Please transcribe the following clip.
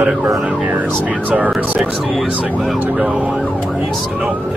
At Burnham here. Speeds are 60, signaling to go east. No,